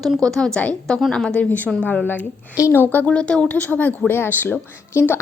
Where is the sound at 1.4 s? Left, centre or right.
Left.